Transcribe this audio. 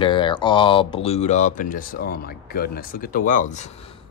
They're all blued up and just, oh my goodness, look at the welds.